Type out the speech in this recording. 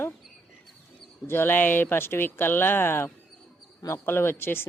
July first week కల్లా మొక్కలు వచ్చేసి.